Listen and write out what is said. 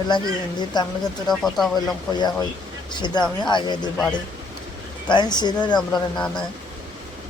লাগি হিন্দি তার লগে তোরা কথা কইলাম, কইয়া কই সেটা আমি আগে দি বাড়ি। তাই চিনই আমরা না নাই।